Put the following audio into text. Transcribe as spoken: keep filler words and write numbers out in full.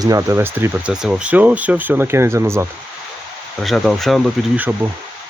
Зняти весь стріпер, це це все, все, все накинеться назад. Решета взагалі до підвішав, бо.